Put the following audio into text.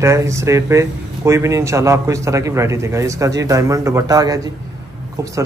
है। इस रेट पे कोई भी नहीं इंशाल्लाह आपको इस तरह की वैरायटी देगा। इसका जी डायमंड दुपट्टा आ गया जी, खूबसूरत।